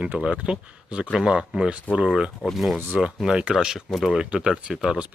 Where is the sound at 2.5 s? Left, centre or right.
Centre.